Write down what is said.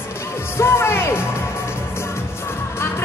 ¡Sube!